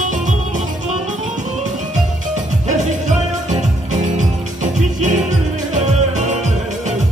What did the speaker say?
Kesin çayır biçilmiş.